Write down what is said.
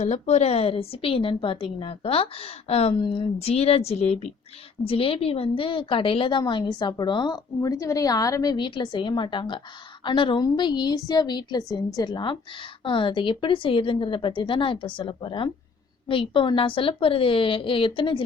சொல்ல போகிற ரெசிபி என்னன்னு பார்த்தீங்கன்னாக்கா, ஜீரா ஜிலேபி. ஜிலேபி வந்து கடையில் தான் வாங்கி சாப்பிடுவோம். முடிஞ்ச வரை யாருமே வீட்டில் செய்ய மாட்டாங்க. ஆனால் ரொம்ப ஈஸியாக வீட்டில் செஞ்சிடலாம். அதை எப்படி செய்யுதுங்கிறத பற்றி தான் நான் இப்போ சொல்ல போகிறேன். இப்போ நான் சொல்ல போகிறது எத்தனை.